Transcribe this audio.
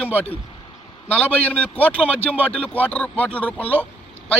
Bottle 48 కోట్ల మద్యం bottle quarter bottle రూపంలో.